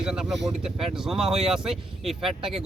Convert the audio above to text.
আপনার বডিতে ফ্যাট জমা হয়ে আছে, এই ফ্যাটটাকে।